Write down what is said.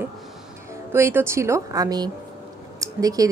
তো এই তো ছিল, আমি দেখিয়ে।